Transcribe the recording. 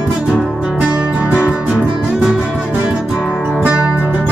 (no speech)